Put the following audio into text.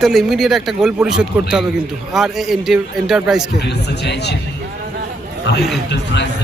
তাহলে ইমিডিয়েট একটা গোল পরিশোধ করতে হবে কিন্তু আর এন্টারপ্রাইজকে। চাইছে। এন্টারপ্রাইজ।